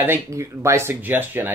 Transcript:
I think by suggestion,